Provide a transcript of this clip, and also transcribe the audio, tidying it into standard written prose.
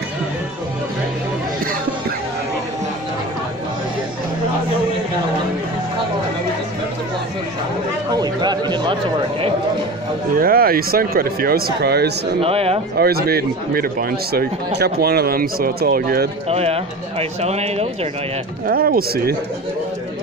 Holy crap, you did lots of work, eh? Yeah, you signed quite a few. I was surprised. And Oh, yeah. I always made a bunch, so he kept one of them, so it's all good. Oh, yeah. Are you selling any of those or not yet? We'll see.